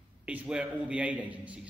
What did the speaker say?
Is where all the aid agencies